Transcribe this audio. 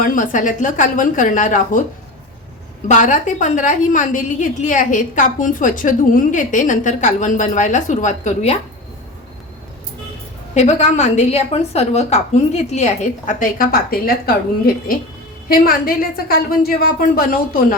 आपण मसाल्यातलं कालवण करणार आहोत. 12 ते 15 ही मांदेली घेतली आहेत, कापून स्वच्छ धुवून घेते, नंतर कालवण बनवायला सुरुवात करूया. हे बघा, मांदेली आपण सर्व कापून घेतली आहेत. आता एका पातेल्यात काढून घेते. हे मांदेल्याचं कालवण जेव्हा आपण बनवतो ना.